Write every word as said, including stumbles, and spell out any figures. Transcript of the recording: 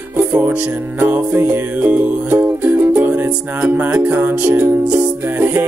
A fortune all for you, but it's not my conscience that hates.